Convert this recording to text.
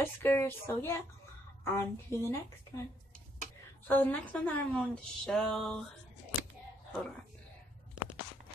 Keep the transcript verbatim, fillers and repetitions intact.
Whiskers. So yeah, on to the next one. So the next one that I'm going to show, hold on.